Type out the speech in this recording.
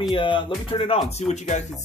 Let me turn it on, see what you guys can see.